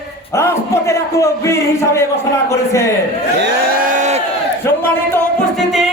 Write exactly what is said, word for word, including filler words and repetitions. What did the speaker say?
রাজপথের একক বীর হিসাবে ঘোষণা করেছে। সম্মানিত উপস্থিতি।